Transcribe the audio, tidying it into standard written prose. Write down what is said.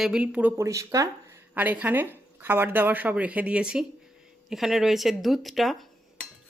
Table পুরো পরিষ্কার, আর এখানে খাবার দাবার সব রেখে দিয়েছি। এখানে রয়েছে দুধটা।